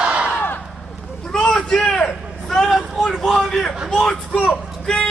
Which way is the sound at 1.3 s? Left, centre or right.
Centre.